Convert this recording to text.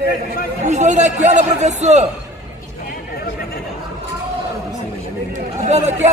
Os dois da queda, professor! Os dois da queda.